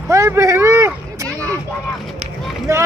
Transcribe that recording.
Hi, baby. No.